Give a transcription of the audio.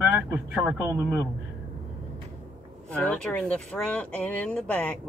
Back with charcoal in the middle. Filter in the front and in the back.